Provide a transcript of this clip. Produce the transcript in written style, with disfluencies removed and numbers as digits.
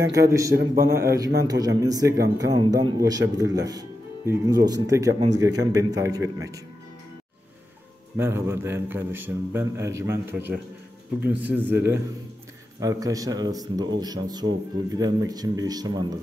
Kardeşlerim bana Ercüment Hocam Instagram kanalından ulaşabilirler. Bilginiz olsun, tek yapmanız gereken beni takip etmek. Merhaba değerli kardeşlerim, ben Ercüment Hoca. Bugün sizlere arkadaşlar arasında oluşan soğukluğu gidermek için bir işlem anlatacağım.